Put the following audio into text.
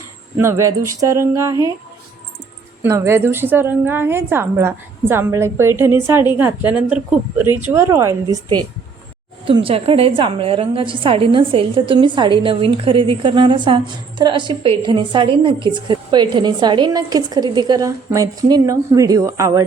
नवव्या दिवशीचा रंग आहे जांभळा. जांभळी पैठणी साडी घातल्यानंतर खूप रिच व रॉयल दिसते. तुमच्याकडे जांभळ्या रंगाची साडी नसेल तर तुम्ही साडी नवीन खरेदी करणार असाल तर अशी पैठणी साडी नक्कीच खरेदी करा. मैत्रिणींनो, व्हिडिओ आवड.